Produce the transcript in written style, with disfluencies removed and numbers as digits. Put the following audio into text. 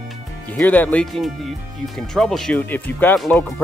You hear that leaking, you can troubleshoot. If you've got low